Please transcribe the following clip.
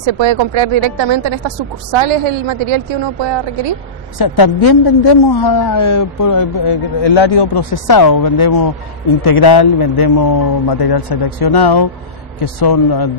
¿Se puede comprar directamente en estas sucursales el material que uno pueda requerir? O sea, también vendemos el árido procesado, vendemos integral, vendemos material seleccionado, que son